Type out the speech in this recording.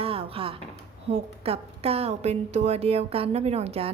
9 ค่ะ 6 กับ 9 เป็นตัวเดียวกันนะพี่น้องจ๋า